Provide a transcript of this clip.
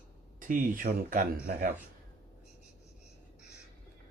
ที่ชนกันนะครับ